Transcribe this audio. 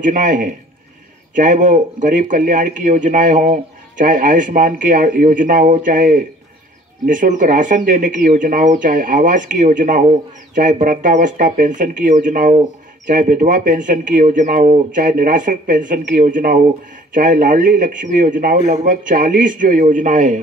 योजनाएं हैं, चाहे वो गरीब कल्याण की योजनाएं हों, चाहे आयुष्मान की योजना हो, चाहे निःशुल्क राशन देने की योजना हो, चाहे आवास की योजना हो, चाहे वृद्धावस्था पेंशन की योजना हो, चाहे विधवा पेंशन की योजना हो, चाहे निराश्रित पेंशन की योजना हो, चाहे लाडली लक्ष्मी योजना हो, लगभग 40 जो योजनाएं।